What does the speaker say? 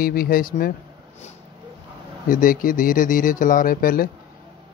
भी है इसमें। ये देखिए धीरे धीरे चला रहे पहले।